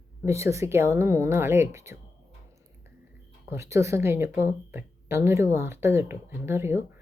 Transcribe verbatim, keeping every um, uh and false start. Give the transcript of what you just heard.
വിശ്വസിക്കാവുന്ന മൂന്നാളെ ഏൽപ്പിച്ചു. കുറച്ച് ദിവസം കഴിഞ്ഞപ്പോൾ പെട്ടെന്നൊരു വാർത്ത കേട്ടു. എന്തറിയോ?